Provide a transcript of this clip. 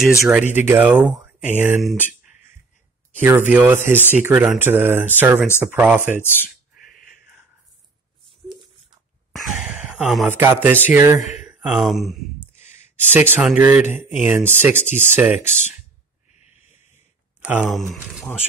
Is ready to go, and he revealeth his secret unto the servants, the prophets. I've got this here, 666. I'll show